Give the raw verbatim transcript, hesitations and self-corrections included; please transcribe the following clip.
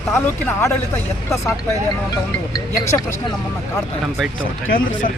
ತಾಲೂಕಿನ ಆಡಳಿತ ಎತ್ತ ಸಾಗ್ತಾ ಇದೆ ಅನ್ನುವಂಥ ಒಂದು ಯಕ್ಷ ಪ್ರಶ್ನೆ ನಮ್ಮನ್ನು ಕಾಡ್ತಾ ಇದೆ. ಕೇಂದ್ರ.